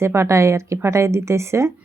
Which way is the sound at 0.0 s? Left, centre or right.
Right.